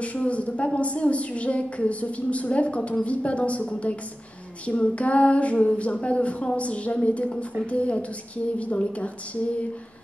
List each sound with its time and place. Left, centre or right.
0.0 s a woman's voice: left